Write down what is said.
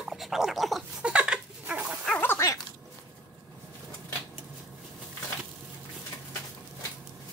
Let me help you. Oh my goodness. Oh, look at that.